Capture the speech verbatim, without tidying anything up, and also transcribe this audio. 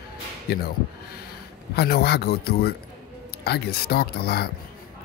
You know, I know I go through it. I get stalked a lot.